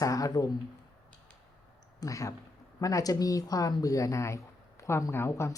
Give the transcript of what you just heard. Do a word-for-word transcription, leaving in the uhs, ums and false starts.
ษาอารมณ์ นะครับ มันอาจจะมีความเบื่อหน่าย ความเหงา ความ